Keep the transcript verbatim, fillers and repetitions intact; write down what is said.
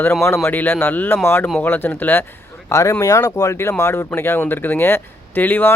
சதுரமான மடியில் நல்ல மாடு முகலட்சணத்தில் அருமையான குவாலிட்டியில் மாடு விற்பனைக்காக வந்திருக்குதுங்க. தெளிவான.